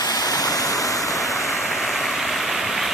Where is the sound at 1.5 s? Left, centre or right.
Centre.